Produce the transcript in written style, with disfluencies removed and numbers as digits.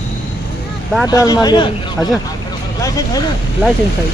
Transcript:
बाटो अल्मलियो। हजुर, लाइसेन्स छैन? लाइसेन्स छैन।